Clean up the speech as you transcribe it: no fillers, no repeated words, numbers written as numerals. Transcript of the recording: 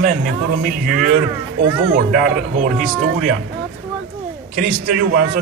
Människor och miljöer och vårdar vår historia. Christer Johansson.